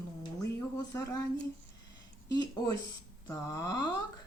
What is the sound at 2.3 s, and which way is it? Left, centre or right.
Speech, centre.